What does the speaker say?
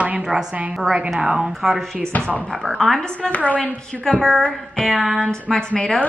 Italian dressing, oregano, cottage cheese, and salt and pepper. I'm just gonna throw in cucumber and my tomatoes.